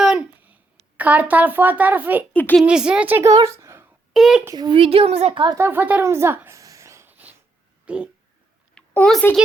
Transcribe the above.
Kartal fotoğrafı ikincisini çekiyoruz. İlk videomuza, kartal fotoğrafımıza 18.